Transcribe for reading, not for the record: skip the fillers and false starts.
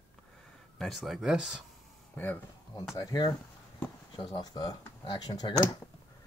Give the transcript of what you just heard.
Nice like this. We have one side here, shows off the action figure.